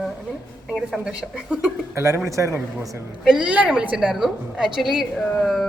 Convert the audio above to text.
അങ്ങനെ ഭയങ്കര സന്തോഷം. എല്ലാരും വിളിച്ചായിരുന്നോ ബിഗ് ബോസ്? എല്ലാവരും വിളിച്ചിട്ടുണ്ടായിരുന്നു ആക്ച്വലി.